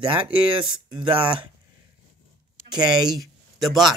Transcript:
That is the K, the bus.